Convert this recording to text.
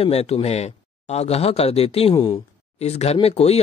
मैं तुम्हें आगाह कर देती हूँ, इस घर में कोई।